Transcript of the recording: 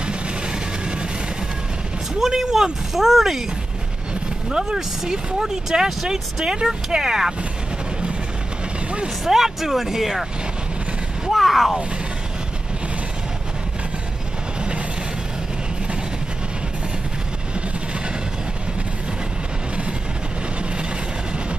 2130! Another C40-8 standard cab! What is that doing here? Wow!